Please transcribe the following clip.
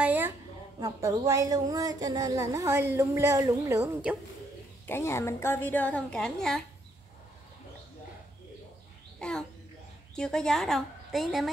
Á, Ngọc tự quay luôn á, cho nên là nó hơi lung lơ lủng lưỡng một chút. Cả nhà mình coi video thông cảm nha. Thấy không? Chưa có gió đâu, tí nữa mới.